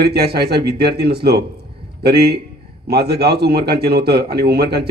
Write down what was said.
जरी त्या शाळेचा विद्यार्थी नसलो तरी माझं गावच उमरकांचन होतं आणि उमरकांचन.